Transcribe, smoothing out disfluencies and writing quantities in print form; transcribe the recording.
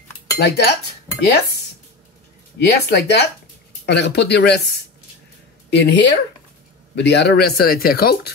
Like that. Yes. Yes, like that. And I can put the rest in here with the other rest that I take out.